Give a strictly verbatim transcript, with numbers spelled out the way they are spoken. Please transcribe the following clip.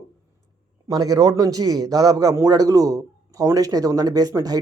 మనకి రోడ్ నుంచి దాదాపుగా మూడు అడుగులు ఫౌండేషన్ అయితే ఉందండి, బేస్మెంట్ హైట్.